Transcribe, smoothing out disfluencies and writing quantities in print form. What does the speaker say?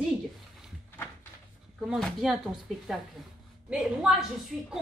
Zig, commence bien ton spectacle. Mais moi, je suis